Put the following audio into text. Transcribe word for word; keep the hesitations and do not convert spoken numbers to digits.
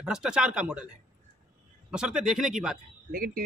भ्रष्टाचार का मॉडल है, बशर्ते देखने की बात है। लेकिन।